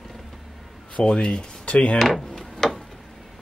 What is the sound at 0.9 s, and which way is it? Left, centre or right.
Speech, left.